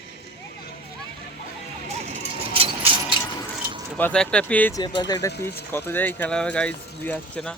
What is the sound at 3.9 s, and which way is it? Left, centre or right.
Speech, centre.